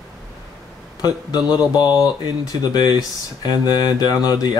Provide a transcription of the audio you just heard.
Put the little ball into the base and then download the